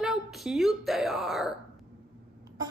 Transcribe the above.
How cute they are.